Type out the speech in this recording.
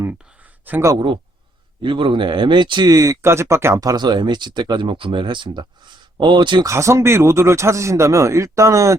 생각으로 일부러 그냥 MH까지밖에 안 팔아서 MH 때까지만 구매를 했습니다. 지금 가성비 로드를 찾으신다면 일단은